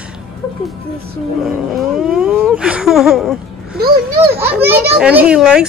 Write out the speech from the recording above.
Look at this one. No, no, And he likes